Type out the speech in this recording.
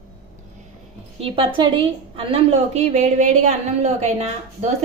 ఈ పచ్చడి అన్నంలోకి, వేడివేడిగా అన్నంలోకైనా, దోశ.